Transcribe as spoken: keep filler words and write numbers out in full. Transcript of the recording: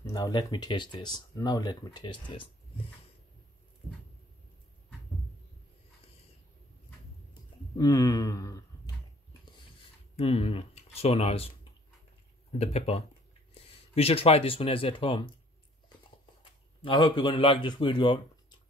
Now let me taste this. Now let me taste this. Mmm. Mmm. So nice. The pepper. You should try this one as at home. I hope you're gonna like this video.